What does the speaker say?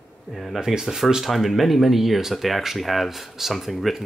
And I think it's the first time in many, many years that they actually have something written.